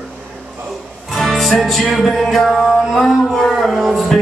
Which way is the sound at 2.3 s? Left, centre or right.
Centre.